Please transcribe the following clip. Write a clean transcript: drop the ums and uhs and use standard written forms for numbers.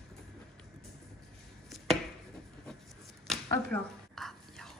Hop là. Ah, il y a